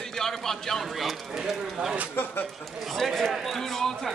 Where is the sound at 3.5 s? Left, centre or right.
Centre.